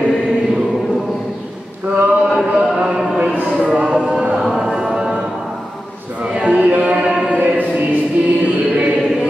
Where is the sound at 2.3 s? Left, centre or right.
Centre.